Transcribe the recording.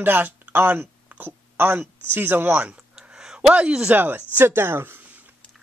On season 1. Well, you deserve it. Sit down.